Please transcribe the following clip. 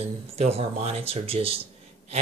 Philharmonics are just